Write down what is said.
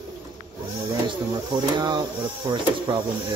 No more rice, no more coating out, but of course this problem